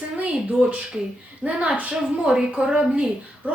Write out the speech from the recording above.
Сини й дочки, неначе в морі кораблі.